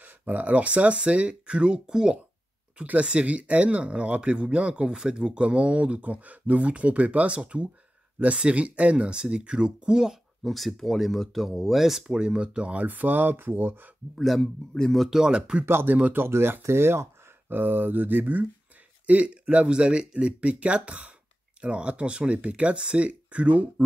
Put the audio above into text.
Voilà. Alors ça, c'est culot court. Toute la série N. Alors rappelez-vous bien, quand vous faites vos commandes ou quand ne vous trompez pas surtout, la série N, c'est des culots courts. Donc c'est pour les moteurs OS, pour les moteurs Alpha, pour les moteurs, la plupart des moteurs de RTR de début. Et là, vous avez les P4. Alors attention, les P4, c'est culot.